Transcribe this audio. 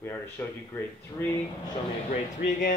We already showed you grade 3. Show me a grade 3 again.